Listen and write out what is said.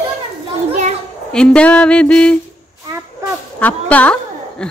എന്താ വാവേത്? അപ്പ.